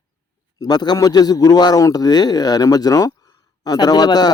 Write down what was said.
బతుకమ్మ వచ్చేసి గురువారం ఉంటుంది నిమజ్జనం. తర్వాత.